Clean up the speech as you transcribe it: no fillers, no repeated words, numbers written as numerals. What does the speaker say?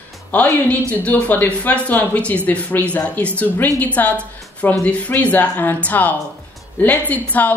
All you need to do for the first one, which is the freezer, is to bring it out from the freezer and thaw. Let it thaw.